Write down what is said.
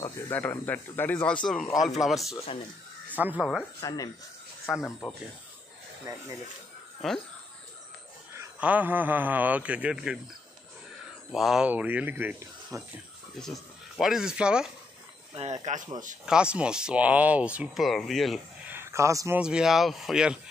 Okay, that one. That is also all flowers. Sun hemp. Sunflower, right? Sun hemp. Sun hemp, okay. Huh? Ha ha ha ha. Okay, good, good. Wow, really great. Okay. This is, what is this flower? Cosmos. Cosmos. Wow, super, real. Cosmos we have here.